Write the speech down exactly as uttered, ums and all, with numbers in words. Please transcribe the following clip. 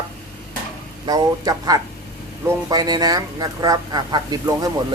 เราจะผัด ลงไปในน้ำนะครับอ่ะผักดิบลงให้หมดเลย